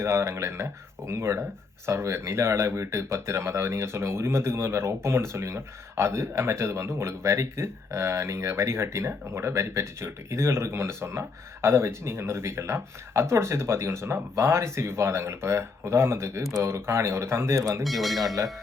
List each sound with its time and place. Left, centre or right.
0.0 s speech: right
17.8 s speech: centre